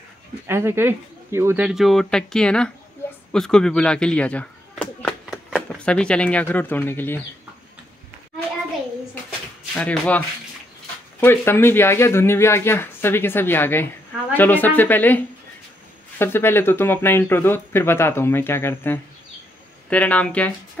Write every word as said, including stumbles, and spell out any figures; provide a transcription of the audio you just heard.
ऐसा करे कि उधर जो टक्की है ना, yes. उसको भी बुला के लिया जा। तो सभी चलेंगे अखरोट तोड़ने के लिए। आ गए। अरे वाह, ओए तम्मी भी आ गया, धुन्नी भी आ गया, सभी के सभी आ गए। चलो सबसे पहले सबसे पहले तो तुम अपना इंट्रो दो, फिर बताता हूँ मैं क्या करते हैं। तेरा नाम क्या है?